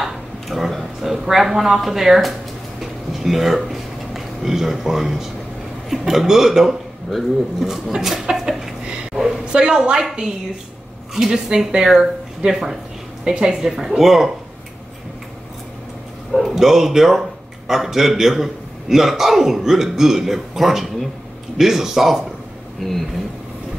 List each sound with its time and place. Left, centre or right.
0.0 s a sound: centre
0.7 s speech: centre
2.8 s a sound: centre
5.9 s speech: centre
9.1 s a sound: centre
9.4 s a woman's voice: right
11.1 s a man's voice: centre
16.3 s a man's voice: centre
22.8 s a man's voice: centre